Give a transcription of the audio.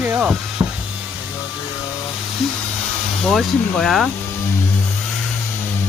안녕하세요. 뭐 하시는 거야?